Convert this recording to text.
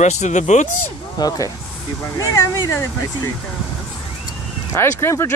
Rest of the boots? Okay. Mira, mira, de pasitos. Ice cream for.